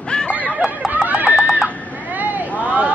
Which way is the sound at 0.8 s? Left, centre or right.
Right.